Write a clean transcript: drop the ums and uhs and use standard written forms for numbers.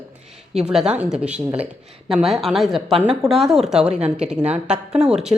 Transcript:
இவ்வளோ தான் இந்த விஷயங்களே நம்ம. ஆனால் இதில் பண்ணக்கூடாத ஒரு தவறு என்னென்னு கேட்டிங்கன்னா, டக்குன்னு ஒரு சில்.